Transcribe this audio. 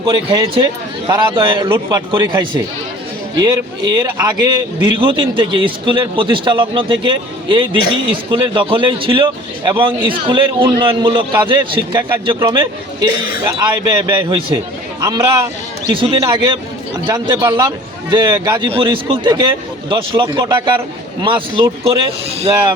করে খেয়েছে, তারা লুটপাট করে খাইছে। এর আগে দীর্ঘদিন থেকে স্কুলের প্রতিষ্ঠা লগ্ন থেকে এই দিঘি স্কুলের দখলেই ছিল এবং স্কুলের উন্নয়নমূলক কাজে শিক্ষা কার্যক্রমে এই আয় ব্যয় হয়েছে। আমরা কিছুদিন আগে জানতে পারলাম যে গাজীপুর স্কুল থেকে 10 লক্ষ টাকার মাছ লুট করে।